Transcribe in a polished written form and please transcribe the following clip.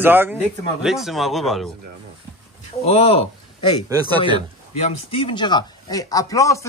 Sagen, Leg sie mal rüber. Leg's sie mal rüber, du. Oh, hey. Wer ist das denn? Wir haben Steven Gerrard. Ey, Applaus für